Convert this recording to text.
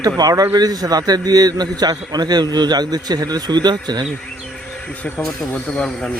একটা পাউডার বেরিয়েছে, তাতে দিয়ে নাকি চাষ অনেকে জাগ দিচ্ছে, সেটা সুবিধা হচ্ছে নাকি? সে খবর তো বলতে পারবো না আমি।